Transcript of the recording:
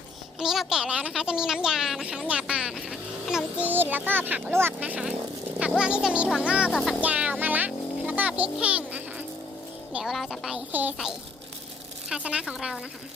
อันนี้เราแกะแล้วนะคะ จะมีน้ำยานะคะ น้ำยาปลานะคะ ขนมจีนแล้วก็ผักลวกนะคะ ผักลวกนี่จะมีถั่วงอกถั่วฝักยาวมะระแล้วก็พริกแห้งนะคะ เดี๋ยวเราจะไปเทใส่ ภาชนะของเรานะคะ